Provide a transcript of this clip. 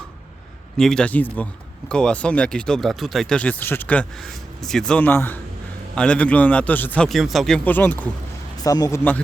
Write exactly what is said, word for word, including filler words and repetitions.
Nie widać nic, bo koła są jakieś. Dobra, tutaj też jest troszeczkę zjedzona, ale wygląda na to, że całkiem, całkiem w porządku. Samochód ma.